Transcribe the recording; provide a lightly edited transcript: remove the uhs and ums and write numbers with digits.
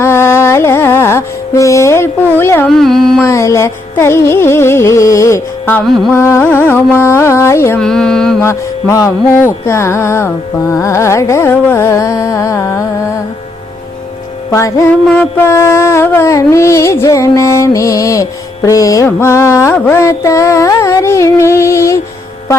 వేల్పులమ్మల తల్లి అమ్మా మాయమ్మ మమ్ము కాపాడవా. పరమ పావని జనని ప్రేమావతారిణి.